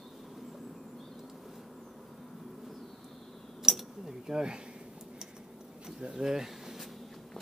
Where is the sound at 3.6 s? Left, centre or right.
Centre.